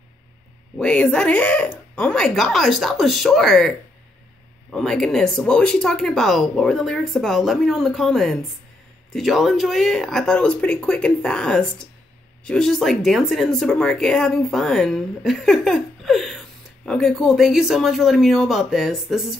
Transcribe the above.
Wait, is that it? Oh my gosh, that was short. Oh my goodness. What was she talking about? What were the lyrics about? Let me know in the comments. Did y'all enjoy it? I thought it was pretty quick and fast. She was just like dancing in the supermarket, having fun. Okay, cool. Thank you so much for letting me know about this. This is